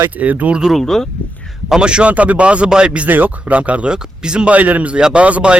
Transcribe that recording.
Durduruldu. Ama şu an tabii bazı bayi bizde yok. Ramkar'da yok. Bizim bayilerimizde ya bazı bayi.